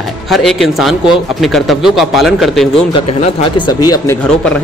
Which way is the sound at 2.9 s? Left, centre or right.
Left.